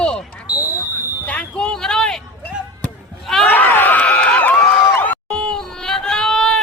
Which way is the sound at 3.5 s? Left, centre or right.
Left.